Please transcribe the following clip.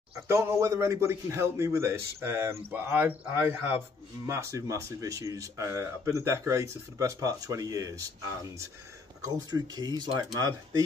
I don't know whether anybody can help me with this, but I have massive, massive issues. I've been a decorator for the best part of 20 years, and I go through keys like mad.